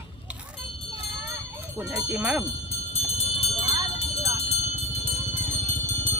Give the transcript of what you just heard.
คุณไอจีมา